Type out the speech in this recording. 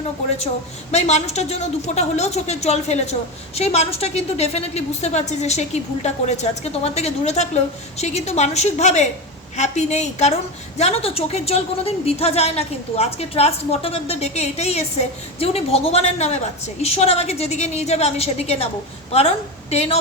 করেছো বা এই মানুষটার জন্য দুফোঁটা হলেও চোখের জল ফেলেছো, সেই মানুষটা কিন্তু ডেফিনেটলি বুঝতে পারছে যে সে কি ভুলটা করেছে। আজকে তোমার থেকে দূরে থাকলেও সে কিন্তু মানসিকভাবে হ্যাপি নেই। কারণ জানো তো, চোখের জল কোনোদিন বৃথা যায় না। কিন্তু আজকে trust bottom of the ডেকে এটাই এসছে যে উনি ভগবানের নামে পাচ্ছে, ঈশ্বর আমাকে যেদিকে নিয়ে যাবে আমি সেদিকে নেবো। কারণ টেন।